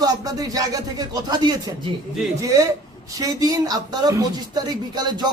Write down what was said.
আপনাদের জায়গা থেকে কথা দিয়েছেন যে সেই দিন আপনারা 25 তারিখ বিকালে।